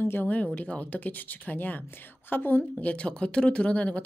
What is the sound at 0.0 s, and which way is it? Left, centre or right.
A woman's voice, left.